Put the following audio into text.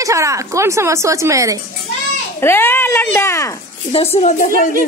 छोरा कौन सा सोच में रे? रे लंडा इधर सुनो, देखो।